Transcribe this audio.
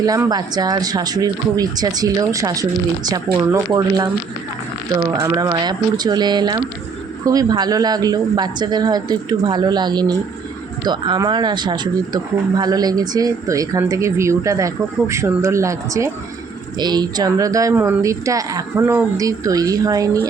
এলাম, বাচ্চা আর শাশুড়ির খুব ইচ্ছা ছিল, শাশুড়ির ইচ্ছা পূর্ণ করলাম। তো আমরা মায়াপুর চলে এলাম, খুবই ভালো লাগলো। বাচ্চাদের হয়তো একটু ভালো লাগেনি, তো আমার আর শাশুড়ির তো খুব ভালো লেগেছে। তো এখান থেকে ভিউটা দেখো, খুব সুন্দর লাগছে। এই চন্দ্রোদয় মন্দিরটা এখনও অবধি তৈরি হয়নি।